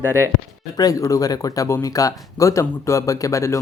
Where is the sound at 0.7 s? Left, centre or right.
Left.